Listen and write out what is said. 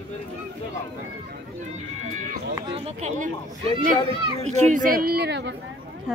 Aa, bak anne. Ne? 250 lira bak.